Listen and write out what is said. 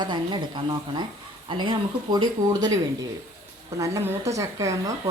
തന്നെ എടുക്കാൻ നോക്കണേ, അല്ലെങ്കിൽ നമുക്ക് പൊടി കൂടുതൽ വേണ്ടി വരും. അപ്പോൾ നല്ല മൂത്ത ചക്കയാകുമ്പോൾ.